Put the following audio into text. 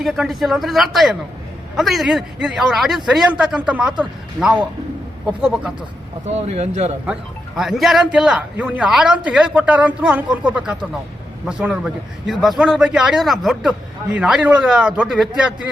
ಖಂಡಿಸಿಲ್ಲ ಅಂದ್ರೆ ಇದ್ರ ಅರ್ಥ ಏನು? ಅಂದ್ರೆ ಇದು ಅವ್ರು ಆಡಿದ್ ಸರಿ ಅಂತಕ್ಕಂಥ ಮಾತು ನಾವು ಒಪ್ಕೋಬೇಕಾಗ್ತದೆ. ಅಥವಾ ಅವ್ರಿಗೆ ಅಂಜಾರ. ಅಂಜಾರ ಅಂತಿಲ್ಲ, ಇವು ನೀವು ಆಡ ಅಂತ ಹೇಳಿಕೊಟ್ಟಾರ ಅಂತಲೂ ಅನ್ಕೋಬೇಕಾಗ್ತದೆ ನಾವು ಬಸವಣ್ಣರ ಬಗ್ಗೆ. ಇದು ಬಸವಣ್ಣರ ಬಗ್ಗೆ ಆಡಿದ್ರೆ ನಾವು ದೊಡ್ಡ ಈ ನಾಡಿನೊಳಗೆ ದೊಡ್ಡ ವ್ಯಕ್ತಿ ಆಗ್ತೀನಿ.